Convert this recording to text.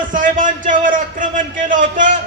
साहेबांच्यावर आक्रमण केलं होतं.